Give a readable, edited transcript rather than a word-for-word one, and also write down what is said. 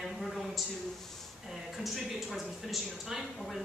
Were going to contribute towards me finishing on time, or whether